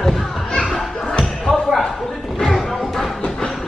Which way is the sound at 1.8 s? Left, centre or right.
Centre.